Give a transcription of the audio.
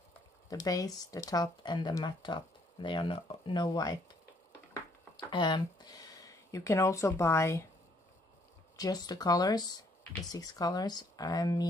The base, the top, and the matte top. They are no wipe. You can also buy just the colors, the 6 colors. I mean.